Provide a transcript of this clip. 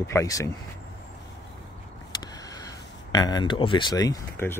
Replacing. And obviously, goes